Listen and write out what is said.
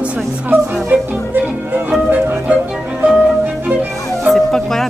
C'est extraordinaire. C'est pas croyable.